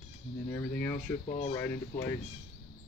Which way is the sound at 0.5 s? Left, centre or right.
Centre.